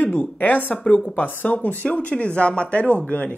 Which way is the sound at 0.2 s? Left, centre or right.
Left.